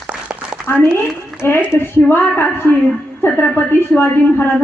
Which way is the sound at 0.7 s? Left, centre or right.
Left.